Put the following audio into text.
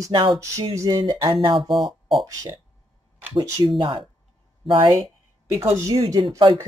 Now choosing another option, which you know, right? Because you didn't focus.